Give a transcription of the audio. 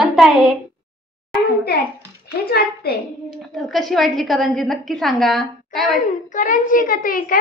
आहे. म्हणतात हेच वाटतंय. तर कशी वाटली करंजी नक्की सांगा. काय वाट करंजी का ते काय?